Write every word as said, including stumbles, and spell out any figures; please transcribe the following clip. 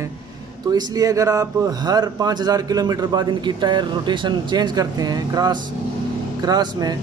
तो इसलिए अगर आप हर पाँच हज़ार किलोमीटर बाद इनकी tyre rotation change करते हैं क्रॉस क्रॉस में।